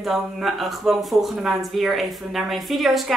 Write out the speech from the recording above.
Dan gewoon volgende maand weer even naar mijn video's kijken.